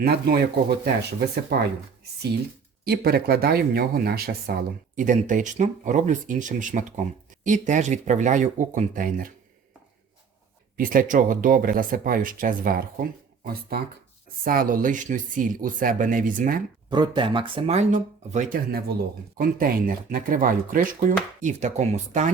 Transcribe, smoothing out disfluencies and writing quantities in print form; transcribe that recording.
На дно якого теж висипаю сіль і перекладаю в нього наше сало. Ідентично роблю з іншим шматком. І теж відправляю у контейнер. Після чого добре засипаю ще зверху. Ось так. Сало лишню сіль у себе не візьме, проте максимально витягне вологу. Контейнер накриваю кришкою і в такому стані.